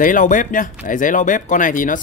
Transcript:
Giấy lau bếp nhá. Đấy, giấy lau bếp con này thì nó.